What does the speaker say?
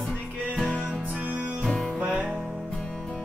Sneaking too fast.